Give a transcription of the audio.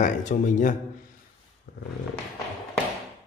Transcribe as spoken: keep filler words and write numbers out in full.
Lại cho mình nhá.